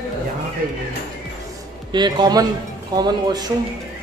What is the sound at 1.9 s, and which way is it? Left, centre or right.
A man's voice, centre.